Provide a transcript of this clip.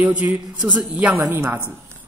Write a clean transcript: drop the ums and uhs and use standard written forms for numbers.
是不是一样的密码子？